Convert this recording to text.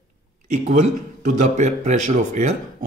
equal to the pressure of air.